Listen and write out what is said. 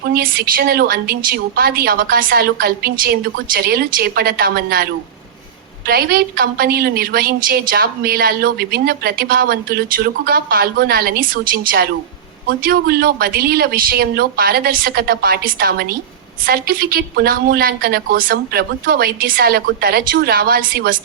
నైపుణ్య శిక్షణలు అందించి ఉపాధి అవకాశాలు కల్పించేందుకు చర్యలు చేపడతామన్నారు. ప్రైవేట్ కంపెనీలు నిర్వహించే జాబ్ మేళాల్లో విభిన్న ప్రతిభావంతులు చురుకుగా పాల్గొనాలని సూచించారు. ఉద్యోగుల్లో బదిలీల విషయంలో పారదర్శకత పాటిస్తామని, సర్టిఫికెట్ పునఃమూల్యాంకన కోసం ప్రభుత్వ వైద్యశాలకు తరచూ రావాల్సి.